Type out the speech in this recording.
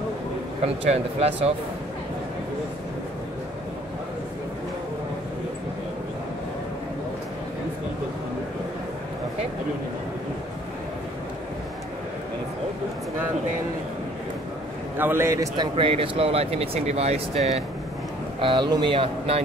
Gonna turn the flash off. Okay. And then our latest and greatest low light imaging device, the Lumia.